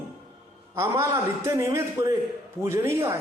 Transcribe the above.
आम्हाला नित्यनियमितपणे पूजनीय आहे.